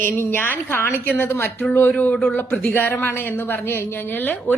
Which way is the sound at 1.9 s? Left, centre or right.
Left.